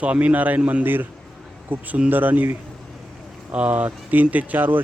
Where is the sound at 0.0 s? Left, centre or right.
Centre.